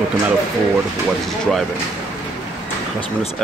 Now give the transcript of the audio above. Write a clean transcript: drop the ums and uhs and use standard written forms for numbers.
Cannot afford what he's driving. Customer.